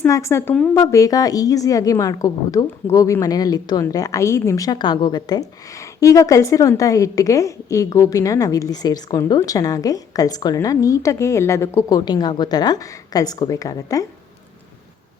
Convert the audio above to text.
ಸ್ನ್ಯಾಕ್ಸ್ನ ತುಂಬ ಬೇಗ ಈಸಿಯಾಗಿ ಮಾಡ್ಕೋಬಹುದು. ಗೋಬಿ ಮನೆಯಲ್ಲಿತ್ತು ಅಂದರೆ 5 ನಿಮಿಷಕ್ಕಾಗೋಗುತ್ತೆ. ಈಗ ಕಲಸಿರುವಂಥ ಹಿಟ್ಟಿಗೆ ಈ ಗೋಬಿನ ನಾವಿಲ್ಲಿ ಸೇರಿಸ್ಕೊಂಡು ಚೆನ್ನಾಗಿ ಕಲಿಸ್ಕೊಳ್ಳೋಣ. ನೀಟಾಗಿ ಎಲ್ಲದಕ್ಕೂ ಕೋಟಿಂಗ್ ಆಗೋ ಥರ ಕಲಿಸ್ಕೋಬೇಕಾಗತ್ತೆ.